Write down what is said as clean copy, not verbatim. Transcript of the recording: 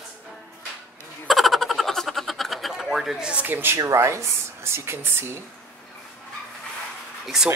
Hindi ba ako asa gikan. Order, this is kimchi rice, as you can see. It's so